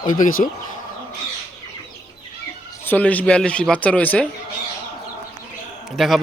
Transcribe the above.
অল্প কিছু 40-42 পিস বাচ্চা রয়েছে, দেখাবো।